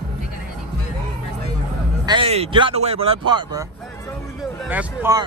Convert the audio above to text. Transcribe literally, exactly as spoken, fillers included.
Hey, get out the way, bro. That part, bro. That's part.